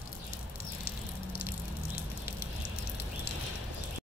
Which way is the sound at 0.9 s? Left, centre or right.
Left.